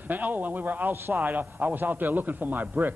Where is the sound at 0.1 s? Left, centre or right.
Right.